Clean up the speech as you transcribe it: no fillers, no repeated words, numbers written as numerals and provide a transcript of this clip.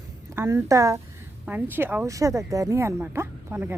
అంత మంచి ఔషధ గని అనమాట.